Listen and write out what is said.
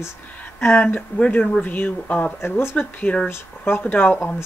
And we're doing a review of Elizabeth Peters' Crocodile on the